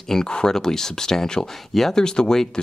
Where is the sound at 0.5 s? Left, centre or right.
Centre.